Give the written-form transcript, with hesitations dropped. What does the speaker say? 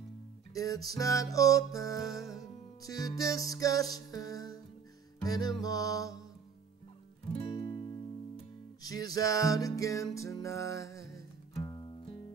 It's not open to discussion anymore. She's out again tonight.